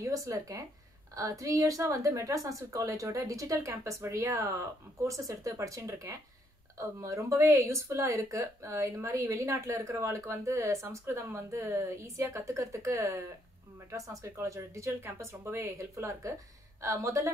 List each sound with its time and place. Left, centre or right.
0.0 s a woman's voice: right